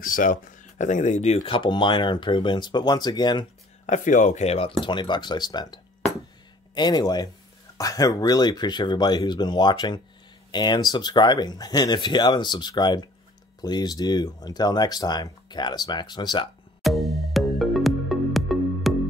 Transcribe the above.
So I think they do a couple minor improvements, but once again, I feel okay about the 20 bucks I spent. Anyway, I really appreciate everybody who's been watching and subscribing. And if you haven't subscribed, please do. Until next time, Catus Maximus out.